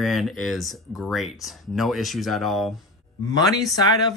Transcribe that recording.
Is great. No issues at all. Money side of